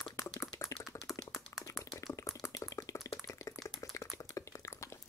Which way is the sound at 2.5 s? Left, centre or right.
Left.